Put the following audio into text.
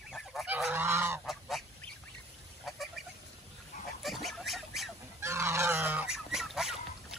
(no speech)